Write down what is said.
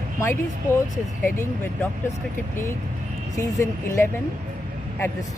Mighty Sports is heading with Doctors Cricket League Season 11 at the